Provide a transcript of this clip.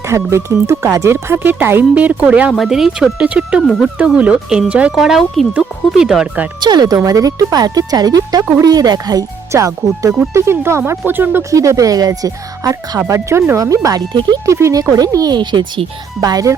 থাকবে, কিন্তু কাজের ফাঁকে টাইম বের করে আমাদের এই ছোট্ট ছোট্ট মুহূর্তগুলো এনজয় করাও কিন্তু খুবই দরকার। চলো তোমাদের একটু পার্কের চারিদিকটা ঘুরিয়ে দেখাই। চা ঘুরতে ঘুরতে কিন্তু আমার প্রচন্ড খিদে পেয়ে গেছে, আর খাবার জন্য আমি বাড়ি থেকেই টিফিনে করে নিয়ে এসেছি। বাইরের।